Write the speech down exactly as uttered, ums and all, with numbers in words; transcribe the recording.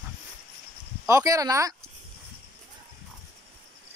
Okay ra na?